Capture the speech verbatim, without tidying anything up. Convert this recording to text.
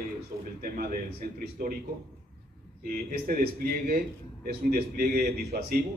Sobre el tema del centro histórico. Este despliegue es un despliegue disuasivo.